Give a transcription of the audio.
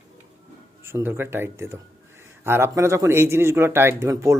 সুন্দর করে টাইট দিয়ে দাও। আর আপনারা যখন এই জিনিসগুলো টাইট দেবেন, পোল।